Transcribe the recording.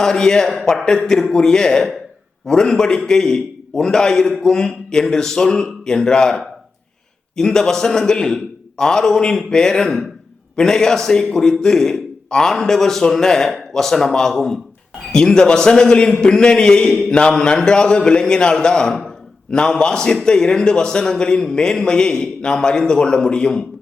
ஆசாரிய பட்டத்திற்குரிய உடன்படிக்கை உண்டாயிருக்கும் என்று சொல் என்றார். இந்த வசனங்கள் ஆரோனின் பேரன் பினெகாசை குறித்து ஆண்டவர் சொன்ன வசனமாகும். இந்த வசனங்களின் பின்னணியை நாம் நன்றாக விளங்கினால்தான் நாம் வாசித்த இரண்டு வசனங்களின் மேன்மையை நாம் அறிந்து கொள்ள முடியும்.